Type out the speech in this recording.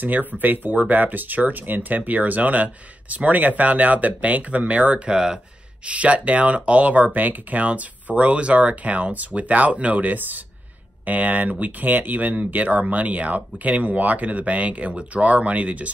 Here from Faithful Word Baptist Church in Tempe, Arizona. This morning I found out that Bank of America shut down all of our bank accounts, froze our accounts without notice, and we can't even get our money out. We can't even walk into the bank and withdraw our money. They just